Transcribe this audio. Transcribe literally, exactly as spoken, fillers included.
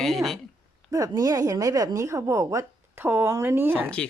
ไงทีนี้ แบบนี้เห็นไหมแบบนี้เขาบอกว่าทองแล้วเนี่ย สองขีด